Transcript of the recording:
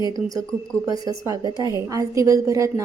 तुमचं खूप खूप असं स्वागत आहे. आज दिवसभरात ना.